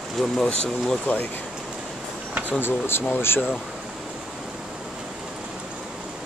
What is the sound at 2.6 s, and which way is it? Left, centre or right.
Speech, left.